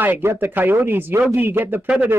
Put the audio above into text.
get the Coyotes. Yogi, get the Predators.